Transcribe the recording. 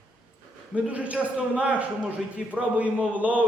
Ми дуже часто в нашому житті пробуємо.